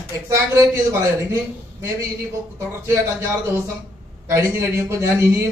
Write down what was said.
Exaggerate ചെയ്ത് പറയാം. ഇനി മേ ബി ഇനിയിപ്പോ തുടർച്ചയായിട്ട് 5-6 ദിവസം കഴിഞ്ഞ് കഴിയുമ്പോൾ ഞാൻ ഇനിയും.